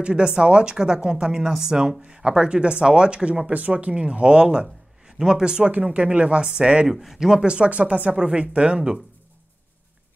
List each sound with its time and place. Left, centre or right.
0.0 s speech: centre
6.9 s speech: centre